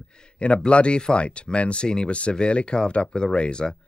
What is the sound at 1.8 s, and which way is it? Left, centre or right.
Speech, left.